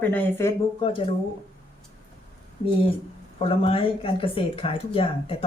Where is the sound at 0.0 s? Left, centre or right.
Centre.